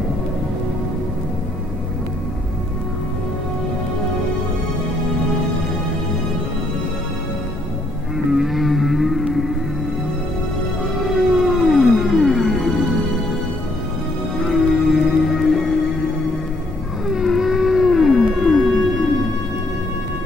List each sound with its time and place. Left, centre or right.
8.3 s music: centre
11.5 s music: centre
14.4 s music: centre
17.1 s whale vocalization: centre
18.6 s music: centre